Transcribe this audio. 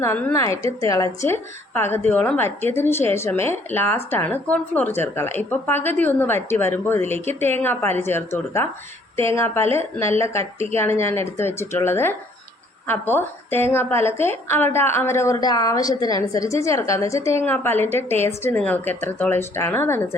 നന്നായിട്ട് തിളച്ച് പകുതിയോളം വറ്റിയതിന് ശേഷമേ ലാസ്റ്റാണ് കോൺഫ്ലോർ ചേർക്കുക. ഇപ്പോൾ പകുതി ഒന്ന് വറ്റി വരുമ്പോൾ ഇതിലേക്ക് തേങ്ങാപ്പാൽ ചേർത്ത് കൊടുക്കാം. തേങ്ങാപ്പാൽ നല്ല കട്ടിക്കാണ് ഞാൻ എടുത്ത് വെച്ചിട്ടുള്ളത്. അപ്പോൾ തേങ്ങാപ്പാലൊക്കെ അവരവരുടെ ആവശ്യത്തിനനുസരിച്ച് ചേർക്കാമെന്ന് വെച്ചാൽ തേങ്ങാപ്പാലിന്റെ ടേസ്റ്റ് നിങ്ങൾക്ക് എത്രത്തോളം ഇഷ്ടമാണ് അതനുസരിച്ച്.